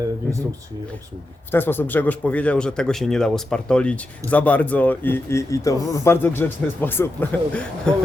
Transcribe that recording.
w instrukcji obsługi. W ten sposób Grzegorz powiedział, że tego się nie dało spartolić za bardzo i to w bardzo grzeczny sposób.